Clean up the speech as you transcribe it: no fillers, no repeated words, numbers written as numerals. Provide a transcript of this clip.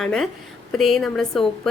അപ്പോൾ ഇതേ നമ്മുടെ സോപ്പ്.